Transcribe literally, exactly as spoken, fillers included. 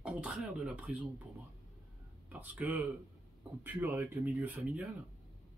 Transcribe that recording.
Contraire de la prison pour moi. Parce que coupure avec le milieu familial.